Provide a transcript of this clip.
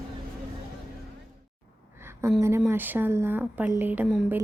അങ്ങനെ മാഷാ അല്ലാ പള്ളിയുടെ മുമ്പിൽ.